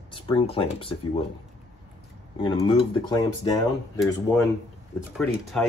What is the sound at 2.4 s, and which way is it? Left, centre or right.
Speech, centre.